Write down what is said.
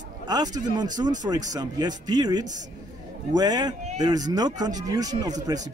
After the monsoon, for example, you have periods where there is no contribution of the precipitation.